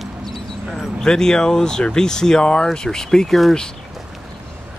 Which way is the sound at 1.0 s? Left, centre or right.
Centre.